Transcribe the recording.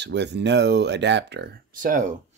With no adapter. So.